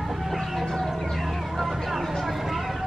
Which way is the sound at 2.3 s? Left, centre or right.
Centre.